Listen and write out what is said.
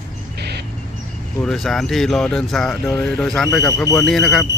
ผู้โดยสารที่รอโดยสารไปกับขบวนนี้นะครับ